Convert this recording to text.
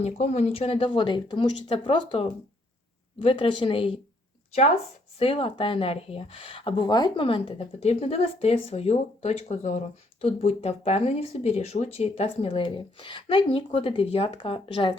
Нікому нічого не доводить, тому що це просто витрачений час, сила та енергія. А бувають моменти, де потрібно довести свою точку зору. Тут будьте впевнені в собі, рішучі та сміливі. На дні колоди дев'ятка жезлів.